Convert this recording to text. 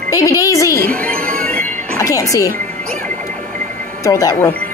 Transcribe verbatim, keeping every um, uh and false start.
Baby Daisy! I can't see. Throw that rope.